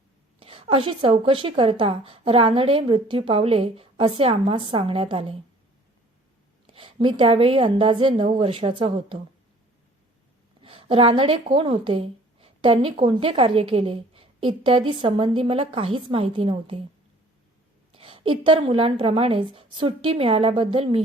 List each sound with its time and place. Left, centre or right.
0.3 s speech: right
6.7 s speech: centre
10.6 s speech: right
17.9 s speech: right